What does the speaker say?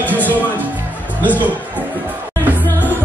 Thank you so much. Let's go.